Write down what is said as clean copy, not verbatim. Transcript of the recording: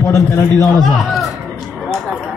Important penalty जावन आसा.